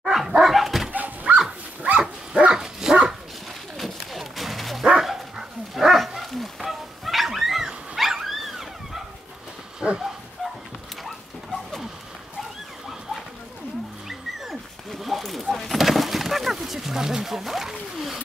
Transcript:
Taka wycieczka będzie, no.